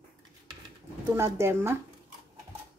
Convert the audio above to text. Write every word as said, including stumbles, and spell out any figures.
තුනක් දැම්මා.